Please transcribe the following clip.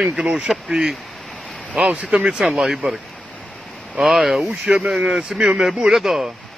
كلو شقي، c'est un médecin الله يبارك. وش نسميه مهبول هذا.